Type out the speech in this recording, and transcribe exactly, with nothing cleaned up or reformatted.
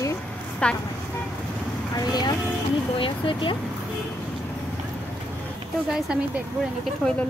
আৰু এয়া আমি গৈ আছোঁ এতিয়া। তো গাইজ, আমি বেগবোৰ এনেকৈ থৈ ল'লোঁ।